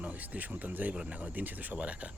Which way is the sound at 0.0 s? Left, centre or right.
Right.